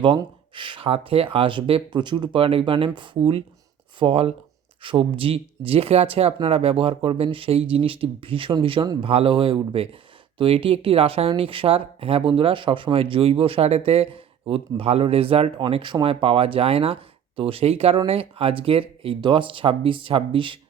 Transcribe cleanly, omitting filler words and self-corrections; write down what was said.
এবং সাথে আসবে প্রচুর পরিমাণে ফুল, ফল, সবজি। যে গাছে আপনারা ব্যবহার করবেন সেই জিনিসটি ভীষণ ভীষণ ভালো হয়ে উঠবে। তো এটি একটি রাসায়নিক সার। হ্যাঁ বন্ধুরা, সবসময় জৈব সারেতে ভালো রেজাল্ট অনেক সময় পাওয়া যায় না। তো সেই কারণে আজকের এই 10-26-26।